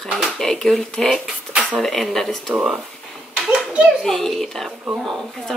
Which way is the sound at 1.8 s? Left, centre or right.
Centre.